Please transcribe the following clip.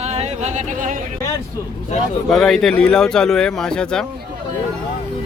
बघा, इथे लिलाव चालू आहे माशाचा.